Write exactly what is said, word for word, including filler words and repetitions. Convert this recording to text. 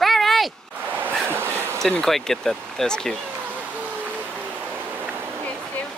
Didn't quite get that. That's cute.